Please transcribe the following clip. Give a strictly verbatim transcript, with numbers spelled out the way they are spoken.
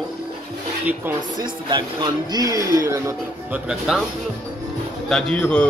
Qui consiste d'agrandir notre, notre temple, c'est-à-dire.